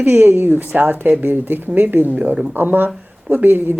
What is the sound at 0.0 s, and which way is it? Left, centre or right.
Speech, right.